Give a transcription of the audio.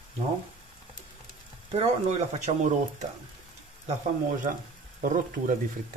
No? Però noi la facciamo rotta, la famosa rottura di frittata.